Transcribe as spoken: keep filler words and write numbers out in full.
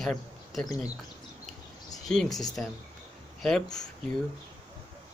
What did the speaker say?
Help technique healing system help you.